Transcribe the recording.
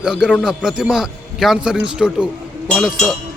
దగ్గర ఉన్న ప్రతిమ cancer institute వాళ్ళ.